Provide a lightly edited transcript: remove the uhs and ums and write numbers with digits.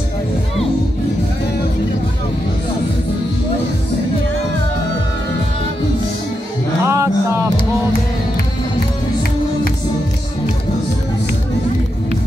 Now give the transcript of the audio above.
Acta.